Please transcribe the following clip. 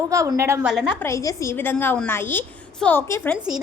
ఉండడం వలన ప్రైజెస్ ఈ విధంగా ఉన్నాయి. So okay friends.